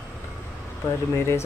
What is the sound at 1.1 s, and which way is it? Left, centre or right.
Speech, left.